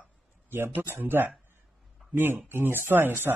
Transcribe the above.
也不存在命给你算一算。